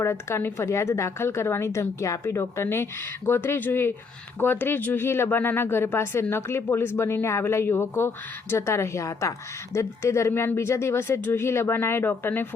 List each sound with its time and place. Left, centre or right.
0.0 s a woman's voice: left